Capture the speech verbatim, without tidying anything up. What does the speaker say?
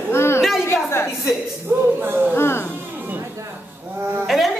Now you got fifty-six. And every